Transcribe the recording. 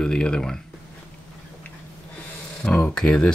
The other one. Okay, this